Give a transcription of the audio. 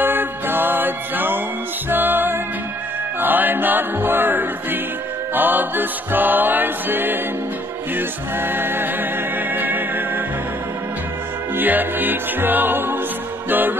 God's own son. I'm not worthy of the scars in his hand. Yet he chose the